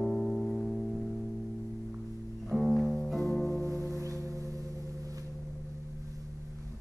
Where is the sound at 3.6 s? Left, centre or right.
Right.